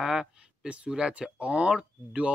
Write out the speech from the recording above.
به صورت آرد.